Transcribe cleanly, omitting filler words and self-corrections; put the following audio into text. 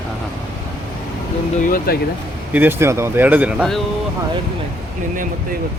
ಹಾಂ ಹಾಂ ಇದೊಂದು ಇವತ್ತಾಗಿದೆ. ಇದು ಎಷ್ಟು ದಿನ ತಗೊಂತ? 2 ದಿನನಾ? ಅದು ಹಾಂ, 2 ದಿನ ಆಯಿತು, ನಿನ್ನೆ ಮತ್ತೆ ಇವತ್ತು.